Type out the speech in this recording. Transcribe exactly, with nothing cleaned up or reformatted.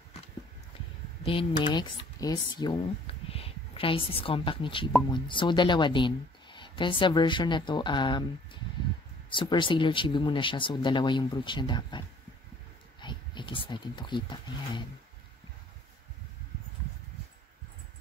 Then, next is yung Crisis Compact ni Chibi Moon. So, dalawa din. Kasi sa version na to, um, Super Sailor Chibi Moon na siya. So, dalawa yung brooch na dapat. Ay, X natin to kita. Ayan.